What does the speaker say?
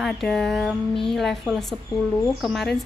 Ada mie level 10. Kemarin.